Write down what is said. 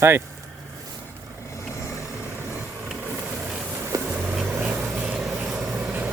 Hi.